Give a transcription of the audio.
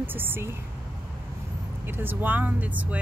To see. It has wound its way.